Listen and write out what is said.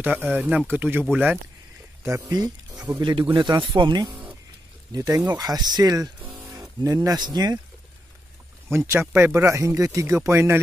6 ke 7 bulan. Tapi apabila dia guna Transform ni, dia tengok hasil nenasnya mencapai berat hingga 3.65.